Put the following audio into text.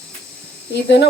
ಇದನ್ನು.